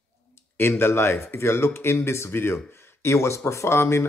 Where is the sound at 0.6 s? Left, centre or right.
Left.